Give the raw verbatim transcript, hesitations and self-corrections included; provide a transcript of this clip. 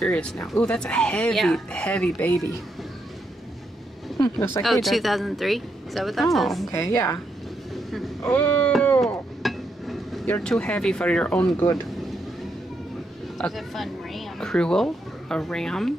Curious now. Ooh, that's a heavy, Yeah. heavy baby. Hmm, looks like oh, two thousand three? Is that what that says? oh, Okay, yeah. Hmm. Oh, you're too heavy for your own good. There's a fun ram. Cruel, a ram.